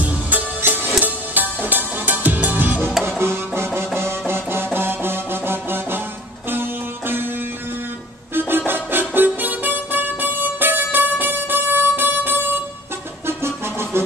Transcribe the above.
(no speech)